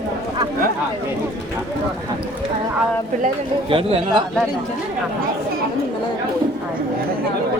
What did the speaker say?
കേട്ടില്ല, എന്നടാ?